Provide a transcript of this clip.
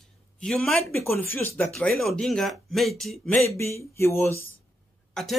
You might be confused that Raila Odinga maybe he was attending.